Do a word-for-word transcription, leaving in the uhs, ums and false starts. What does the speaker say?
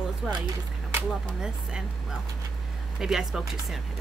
As well. You just kind of pull up on this and, well, maybe I spoke too soon.